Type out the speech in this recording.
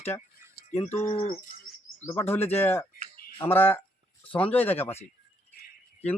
কিন্তু ব্যাপারটা হলো যে আমরা সঞ্জয় দেখা পাচ্ছি। কিন্তু।